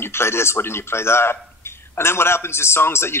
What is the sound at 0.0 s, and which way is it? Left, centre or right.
A man's voice, left.